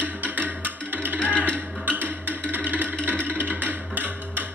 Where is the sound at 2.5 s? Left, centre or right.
Right.